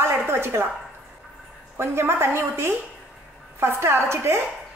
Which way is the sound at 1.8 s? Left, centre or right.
Right.